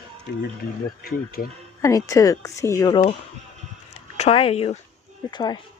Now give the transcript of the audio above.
It will be more cute, huh? ອັນນີ້ຖືກ 4 ຢູໂຣ. Try, you try.